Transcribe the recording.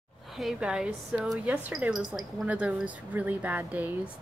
Hey guys, so yesterday was like one of those really bad days.